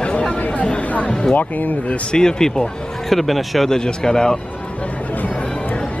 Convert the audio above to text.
Walking into the sea of people. Could have been a show that just got out.